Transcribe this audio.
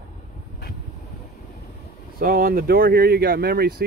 So on the door here, you got memory seats.